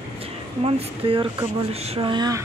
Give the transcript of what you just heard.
Монстерка большая.